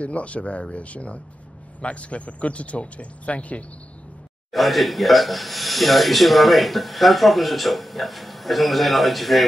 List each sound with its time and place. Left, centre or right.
0.0 s speech: left
4.5 s speech: centre